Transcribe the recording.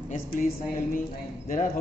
Yes, please tell me. There are.